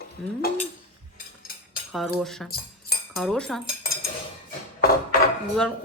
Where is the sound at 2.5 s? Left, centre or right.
Left.